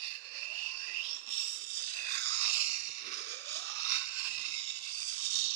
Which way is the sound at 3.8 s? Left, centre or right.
Right.